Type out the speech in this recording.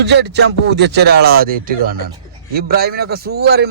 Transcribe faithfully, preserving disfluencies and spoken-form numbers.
അടിച്ചാൻ പൂതിച്ച ഒരാളാദ്യമായിട്ട് കാണാണ്. ഇബ്രാഹിമിനൊക്കെ സൂ.